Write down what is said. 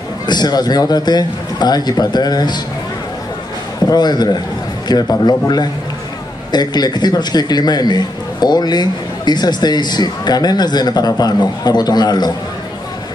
Σεβασμιότατοι, Άγιοι Πατέρες, Πρόεδρε κύριε Παυλόπουλε, εκλεκτοί προσκεκλημένοι, όλοι είσαστε ίσοι. Κανένας δεν είναι παραπάνω από τον άλλο.